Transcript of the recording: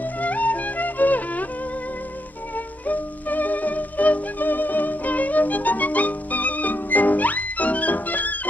(no speech)